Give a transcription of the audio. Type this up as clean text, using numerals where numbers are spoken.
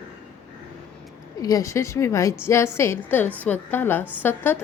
यशस्वी व्हायचे असेल तर स्वतःला सतत.